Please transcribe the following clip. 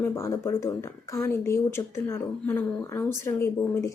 బాధపడుతూ ఉంటాం. కానీ దేవుడు చెప్తున్నాడు, మనము అనవసరంగా ఈ భూమి మీదకి.